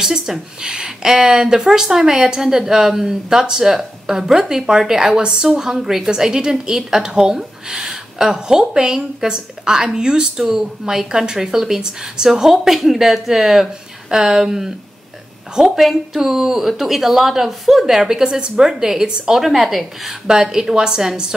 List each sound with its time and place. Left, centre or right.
0.0 s a woman's voice: centre
10.4 s a woman's voice: centre
15.8 s a woman's voice: centre
19.4 s a woman's voice: centre